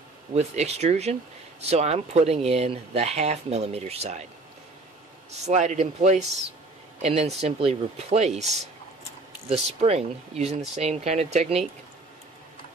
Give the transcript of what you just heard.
with extrusion, so I'm putting in the half millimeter side. Slide it in place, and then simply replace the spring using the same kind of technique.